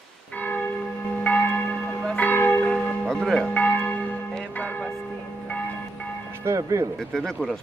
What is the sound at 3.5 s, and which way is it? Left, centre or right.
Church bell, left.